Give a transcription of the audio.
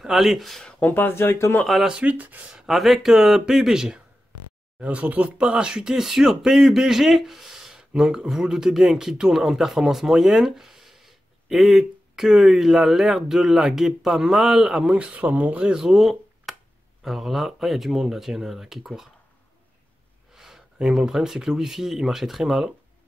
Allez, on passe directement à la suite avec PUBG. On se retrouve parachuté sur PUBG. Donc vous vous doutez bien qu'il tourne en performance moyenne et qu'il a l'air de laguer pas mal, à moins que ce soit mon réseau. Alors là, ah, il y a du monde là, tiens, là, qui court. Et bon, le problème, c'est que le Wi-Fi, il marchait très mal.